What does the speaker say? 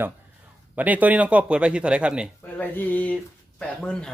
วันนี้ตัวนี้น้องก็เปิดไว้ที่เท่าไหร่ครับนี่ เปิดไว้ที่85,000